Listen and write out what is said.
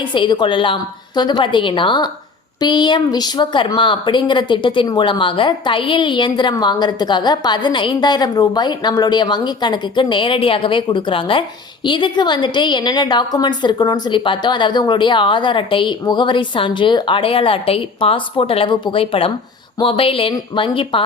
செய்து கொள்ளலாம். ஸோ வந்து பார்த்தீங்கன்னா PM Vishwakarma அப்படிங்கிற திட்டத்தின் மூலமாக தையல் இயந்திரம் வாங்குறதுக்காக 15,000 ரூபாய் நம்மளுடைய வங்கி கணக்குக்கு நேரடியாகவே கொடுக்குறாங்க. இதுக்கு வந்துட்டு என்னென்ன டாக்குமெண்ட்ஸ் இருக்கணும்னு சொல்லி பார்த்தோம். அதாவது உங்களுடைய ஆதார் அட்டை, முகவரி சான்று, அடையாள அட்டை, பாஸ்போர்ட் அளவு புகைப்படம், மொபைல் எண், வங்கி.